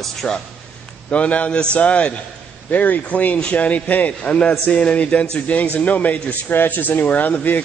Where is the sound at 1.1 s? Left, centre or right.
Left.